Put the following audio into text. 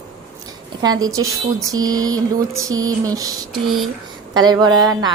এখানে দিচ্ছি সুজি, লুচি, মিষ্টি, তালের বড়া।